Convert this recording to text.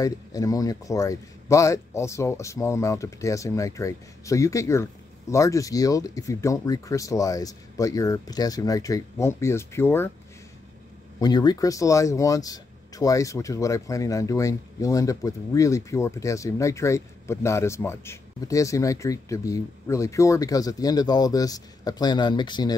And ammonia chloride, but also a small amount of potassium nitrate. So you get your largest yield if you don't recrystallize, but your potassium nitrate won't be as pure. When you recrystallize once, twice, which is what I'm planning on doing, you'll end up with really pure potassium nitrate, but not as much. Potassium nitrate to be really pure, because at the end of all of this, I plan on mixing it.